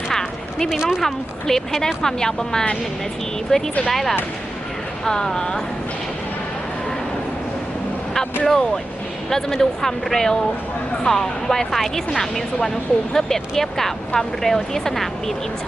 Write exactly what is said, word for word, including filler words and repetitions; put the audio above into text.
ค่ะ นี่บิงต้องทำคลิปให้ได้ความยาวประมาณ หนึ่ง นาที เพื่อที่จะได้แบบ เอ่อ อัปโหลด เราจะมาดูความเร็วของ Wi-Fi ที่สนามบินสุวรรณภูมิ เพื่อเปรียบเทียบกับความเร็วที่สนามบินอินช